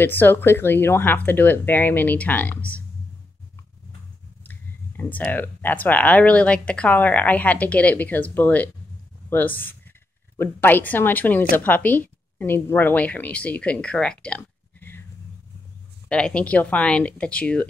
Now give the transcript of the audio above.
It so quickly, you don't have to do it very many times. And so that's why I really like the collar. I had to get it because Bullett would bite so much when he was a puppy, and he'd run away from you, so you couldn't correct him. But I think you'll find that you